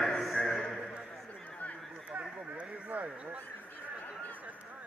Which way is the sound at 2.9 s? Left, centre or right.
Right.